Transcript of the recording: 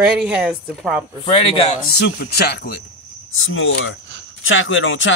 Freddie has the proper Freddie got super chocolate s'more. Chocolate on chocolate.